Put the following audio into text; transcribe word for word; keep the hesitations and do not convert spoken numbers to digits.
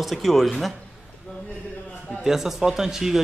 Aqui hoje, né? E tem essas fotos antigas.